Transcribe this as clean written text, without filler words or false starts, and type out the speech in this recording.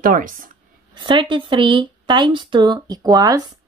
33 times 2 equals